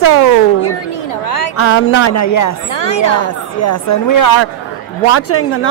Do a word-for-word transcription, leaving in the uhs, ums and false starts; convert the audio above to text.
So You're Nina, right? I'm Nina, yes. Nina. Yes, yes. And we are watching the